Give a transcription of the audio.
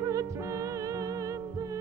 Pretended.